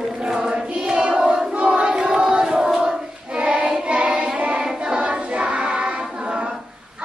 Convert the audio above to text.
Diót, mogyorót, rejteget a zsáknak.